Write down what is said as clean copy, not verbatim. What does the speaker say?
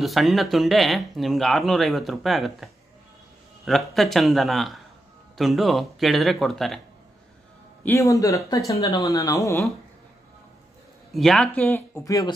ಸಣ್ಣ ತುಂಡೆ ನಿಮ್ಗೆ 650 ರೂಪಾಯಿ ಆಗುತ್ತೆ. ರಕ್ತಚಂದನ ತುಂಡು ಕೇಳಿದರೆ ಕೊಡ್ತಾರೆ. ಈ ಒಂದು ರಕ್ತಚಂದನವನ್ನು ನಾವು ಯಾಕೆ ಉಪಯೋಗಿಸ್ತೀವಿ?